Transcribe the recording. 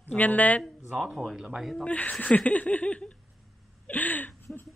Nhanh lên. Gió thổi là bay hết tóc.